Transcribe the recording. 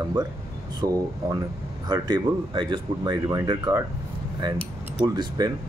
Number. So on her table, I just put my reminder card and pull this pen.